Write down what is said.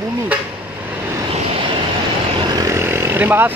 Bumi. Terima kasih.